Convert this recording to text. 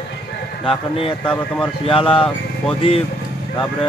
ঢাকনি, তারপরে তোমার পিয়ালা, প্রদীপ, তারপরে।